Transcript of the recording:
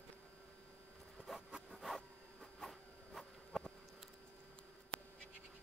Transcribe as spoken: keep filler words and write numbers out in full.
(no speech)